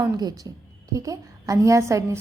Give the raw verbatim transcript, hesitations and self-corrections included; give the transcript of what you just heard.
लावून घ्यायची, ठीक आहे. आणि ह्या साईडने.